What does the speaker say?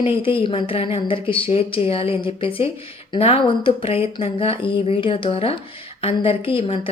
నేనైతే ఈ మంత్రాన్ని అందరికీ షేర్ చేయాలి అని చెప్పేసి నా వంతు ప్రయత్నంగా ఈ వీడియో ద్వారా అందరికీ ఈ మంత్రాన్ని.